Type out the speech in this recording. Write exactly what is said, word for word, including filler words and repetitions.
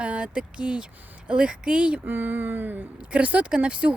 Такий легкий, красотка на всю.